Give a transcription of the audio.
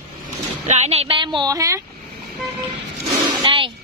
Loại này ba mùa ha. Đây.